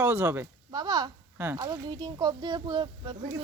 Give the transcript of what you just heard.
সহজ হবে। বাবা। হ্যাঁ। আরো 2-3 কোপ দিলে পুরো।